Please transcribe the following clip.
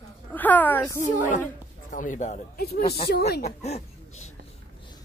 My son. Tell me about it. It's my son.